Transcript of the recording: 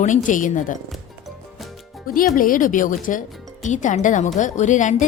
Pruning ചെയ്യുന്നത്. പുതിയ blade ഉപയോഗിച്ച് ഈ തണ്ട് നമുക്ക് ഒരു രണ്ട്